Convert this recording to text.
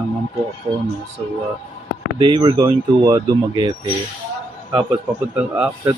Naman po ako, no. So, today we're going to Dumaguete. Tapos papuntang after.